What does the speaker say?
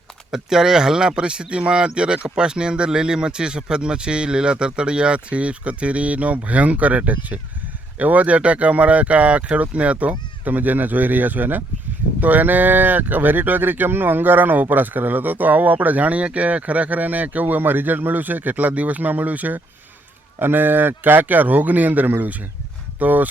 અત્યારે હાલના પરિસ્થિતિમાં અત્યારે કપાસની અંદર લીલી મચ્છી, સફેદ મચ્છી, લીલા તરતડિયા, થ્રીપ્સ, કથીરીનો ભયંકર એટેક છે. એવો જ એટેક અમારા એક આ ખેડૂતને હતો, તમે જેને જોઈ રહ્યા છો એને. તો એને વેરિટો એગ્રીકેમનું અંગારાનો વપરાશ કરેલો હતો. તો આવો આપણે જાણીએ કે ખરેખર એને કેવું એમાં રિઝલ્ટ મળ્યું છે, કેટલા દિવસમાં મળ્યું છે અને કયા કયા રોગની અંદર મળ્યું છે. તો.